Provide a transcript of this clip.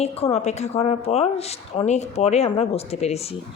অনেকক্ষণ অপেক্ষা করার পর অনেক পরে আমরা বসতে পেরেছি।